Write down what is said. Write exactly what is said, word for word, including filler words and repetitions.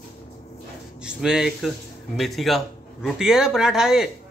जिसमें एक मेथी का रोटी है ना, पराठा है ये।